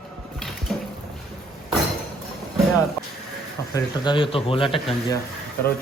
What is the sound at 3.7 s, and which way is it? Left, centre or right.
A man's voice, centre.